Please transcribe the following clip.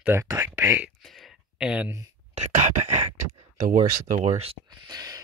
The clickbait and the COPPA Act. The worst of the worst.